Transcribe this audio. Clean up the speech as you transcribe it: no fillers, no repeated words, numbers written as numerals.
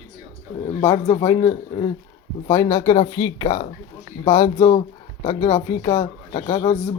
Bardzo fajna grafika. Bardzo ta grafika taka.